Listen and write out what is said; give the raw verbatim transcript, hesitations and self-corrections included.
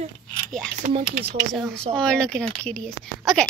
Yeah. The monkey's holding the salt So, oh, look at how cute he is. Okay.